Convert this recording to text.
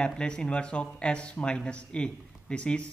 Laplace inverse of s minus a. This is.